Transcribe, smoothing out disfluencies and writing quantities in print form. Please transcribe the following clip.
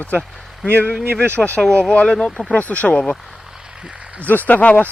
Nie wyszła szałowo, ale no po prostu szałowo. Zostawała.